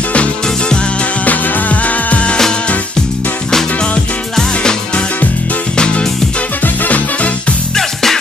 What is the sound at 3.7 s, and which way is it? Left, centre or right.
Music, left.